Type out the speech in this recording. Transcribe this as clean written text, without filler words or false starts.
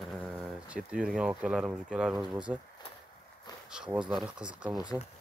Chetda yurgan akalarimiz, ukalarimiz bo'lsa, ishqibozlari qiziqqan bo'lsa.